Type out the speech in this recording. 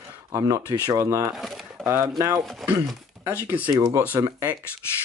I'm not too sure on that. Now, as you can see, we've got some X.